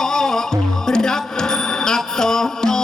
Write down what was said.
รัก อักษร